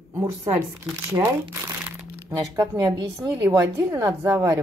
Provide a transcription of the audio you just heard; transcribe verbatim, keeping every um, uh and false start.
Мурсальский чай. Значит, как мне объяснили, его отдельно надо заваривать.